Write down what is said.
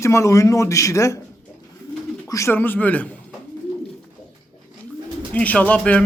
İhtimal oyunun o dişi de. Kuşlarımız böyle. İnşallah beğenmişsinizdir.